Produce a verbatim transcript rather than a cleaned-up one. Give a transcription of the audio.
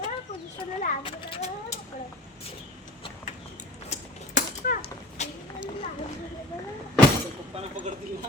पोलिसांना लागलं पकडत. पप्पा, पोलिसांना लागलं. पप्पांना पकडतील ना.